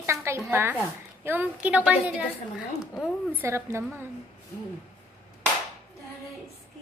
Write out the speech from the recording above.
Tangkay pa. Yung kinukuha nila. Tigas-tigas naman. Oh, masarap naman. Mm.